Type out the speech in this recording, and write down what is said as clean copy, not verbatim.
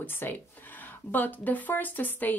Would say. But the first stage.